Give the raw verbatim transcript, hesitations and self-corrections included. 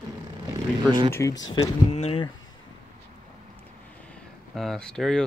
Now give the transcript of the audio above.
Like three person tubes fit in there. Uh, stereo.